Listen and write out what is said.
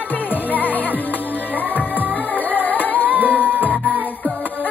Baby.